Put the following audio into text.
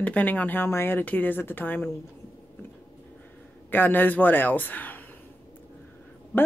Depending on how my attitude is at the time and God knows what else.